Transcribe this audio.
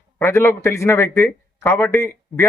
ప్రజలకు తెలిసిన వ్యక్తి కాబట్టి.